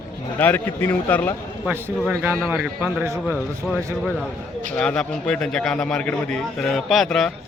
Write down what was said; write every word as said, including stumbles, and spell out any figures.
Direct कितीने उतारला? पाचशे रुपयाने कांदा मार्केट, पंधराशे रुपये झालं, सोळाशे रुपये झालं. तर आज आपण पैठणच्या कांदा मार्केटमध्ये, तर पाहत राहा.